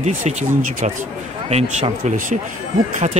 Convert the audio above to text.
8. kat. En Çan Kulesi. Bu kata.